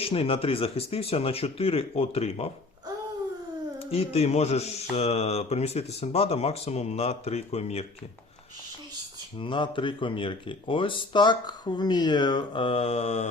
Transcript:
На 3 захистився, на 4 отримав. І ти можеш перемістити Синбада максимум на 3 комірки. 6. На 3 комірки. Ось так вміє.